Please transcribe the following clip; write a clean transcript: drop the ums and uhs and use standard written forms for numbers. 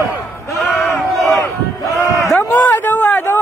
Домой давай, давай!